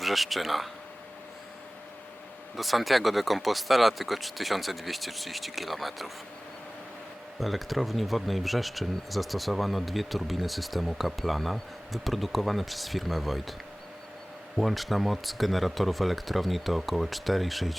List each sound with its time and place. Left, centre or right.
0.0 s speech: centre
2.6 s speech: centre
7.3 s speech: centre